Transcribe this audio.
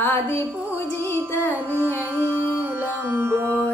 ಆದಿಪೂಜಿತನೇ.